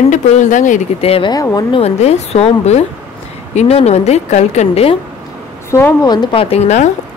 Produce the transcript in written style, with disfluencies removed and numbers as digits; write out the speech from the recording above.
ரெண்டு பொருள் தாங்க இதுக்கு தேவை. ஒன்று வந்து சோம்பு, இன்னொன்று வந்து கல்கண்டு. சோம்பு வந்து பார்த்திங்கன்னா